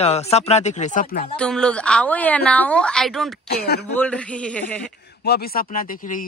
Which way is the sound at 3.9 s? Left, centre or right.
Centre.